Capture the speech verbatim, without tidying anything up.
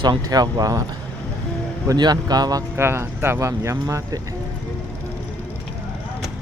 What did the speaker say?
สองแถวว่า บนย้อนกาวากาตาวามยามมาเตะ။